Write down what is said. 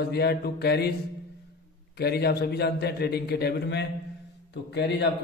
दिया है to carriage, carriage आप सभी जानते हैं ट्रेडिंग के डेबिट में, तो कैरीज आपके।